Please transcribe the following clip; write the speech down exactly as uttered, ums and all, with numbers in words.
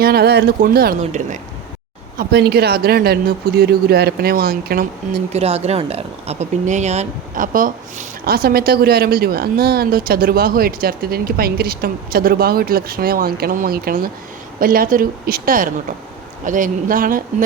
ഞാനതായിരുന്നു കൊണ്ട് നടന്നുകൊണ്ടിരുന്നത്. അപ്പോൾ എനിക്കൊരാഗ്രഹം ഉണ്ടായിരുന്നു, പുതിയൊരു ഗുരുവായൂരപ്പനെ വാങ്ങിക്കണം എന്നെനിക്കൊരാഗ്രഹം ഉണ്ടായിരുന്നു. അപ്പോൾ പിന്നെ ഞാൻ അപ്പോൾ ആ സമയത്ത് ഗുരുവായൂരമ്പലത്തിൽ പോയി. അന്ന് എന്തോ ചതുർബാഹുവായിട്ട് ചേർത്തിട്ട് എനിക്ക് ഭയങ്കര ഇഷ്ടം ചതുർബാഹുവായിട്ടുള്ള കൃഷ്ണനെ വാങ്ങിക്കണം വാങ്ങിക്കണം എന്ന് വല്ലാത്തൊരു ഇഷ്ടമായിരുന്നു കേട്ടോ. അതെന്താണ്.